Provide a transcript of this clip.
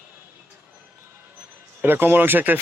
এটা কোমর অংশে একটা।